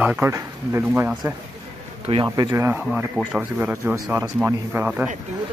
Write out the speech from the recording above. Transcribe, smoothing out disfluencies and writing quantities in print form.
आधार card ले लूँगा यहाँ से। तो यहाँ पे जो है हमारे पोस्ट ऑफिस वगैरह जो है सारा सामान यहीं पर आता है।